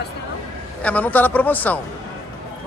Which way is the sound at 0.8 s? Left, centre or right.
Centre.